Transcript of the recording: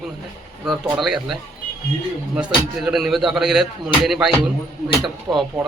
जरा तोडायला घेतलाय मस्त. तिकडे निवेद दाखवायला गेलेत मुंड्याने पाय घेऊन इथं पोडा.